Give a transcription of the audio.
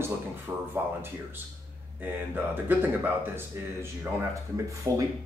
Looking for volunteers. And the good thing about this is you don't have to commit fully.